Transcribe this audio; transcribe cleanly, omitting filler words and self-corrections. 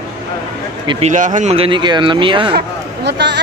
Pipilahan man gani kay ang lamia. Mataas.